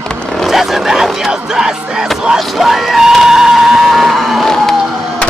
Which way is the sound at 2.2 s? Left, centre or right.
Centre.